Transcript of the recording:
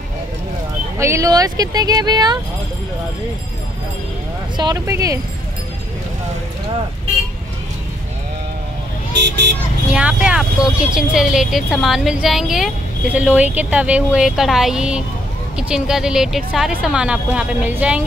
और ये लोअर्स कितने के हैं भैया? 100 रुपये के। यहाँ पे आपको किचन से रिलेटेड सामान मिल जाएंगे, जैसे लोहे के तवे हुए, कढ़ाई, किचन का रिलेटेड सारे सामान आपको यहाँ पे मिल जाएंगे।